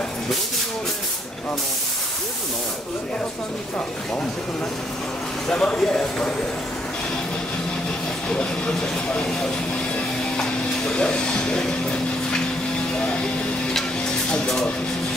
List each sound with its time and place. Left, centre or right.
5.5 s speech: centre
8.3 s speech: centre
14.3 s speech: centre